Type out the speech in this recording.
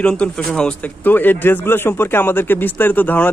চিরন্তন fashion house থেকে। তো এই ড্রেসগুলো সম্পর্কে আমাদেরকে বিস্তারিত ধারণা।